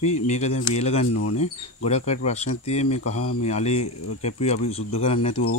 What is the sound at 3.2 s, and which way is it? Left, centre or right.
Speech, left.